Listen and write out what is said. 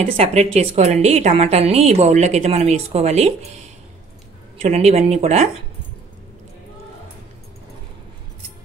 అయితే సెపరేట్ చేసుకోవాలండి. ఈ టమాటాలని ఈ బౌల్లోకి అయితే మనం వేసుకోవాలి. చూడండి ఇవన్నీ కూడా.